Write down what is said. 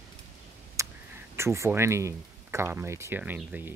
True for any car made here in the